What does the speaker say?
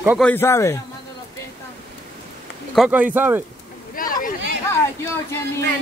Coco y sabe. Coco y sabe. Ay, yo, Jenny.